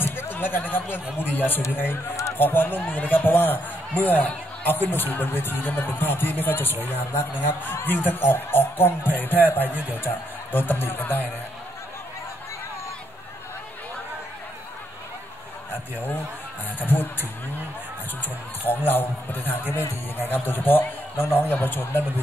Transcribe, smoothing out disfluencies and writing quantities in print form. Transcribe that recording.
สักนิดหนึ่งแล้วกันนะครับเรื่องของบุหรี่ยาสูบยังไงขอความร่วมมือนะครับเพราะว่าเมื่อเอาขึ้นมาสู่บนเวทีเนี่ยมันเป็นภาพที่ไม่ค่อยจะสวยงามนักนะครับยิ่งถ้าออกกล้องเผยแพร่ไปเนี่ยเดี๋ยวจะโดนตำหนิกันได้นะ เดี๋ยวจะพูดถึงชุมชนของเราในทางที่ไม่ดียังไงครับโดยเฉพาะน้องๆเยาวชนด้านบนเว